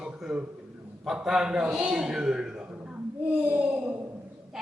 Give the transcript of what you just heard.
നമുക്ക് 10-ാം ക്ലാസ് തുല്യത എഴുതാം.